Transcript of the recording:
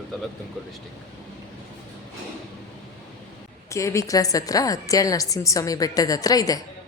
Taluk, Tumakuru district. KB cross ಹತ್ರ ಹತ್ಯಾಳ್ ನರಸಿಂಹಸ್ವಾಮಿ ಬೆಟ್ಟದ ಹತ್ರ ಇದೆ.